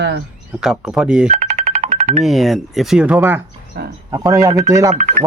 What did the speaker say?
นะครับ ก็พอดีมีเอฟซีโทรมา ค่ะ ขออนุญาตแม่ตุ้ยรับ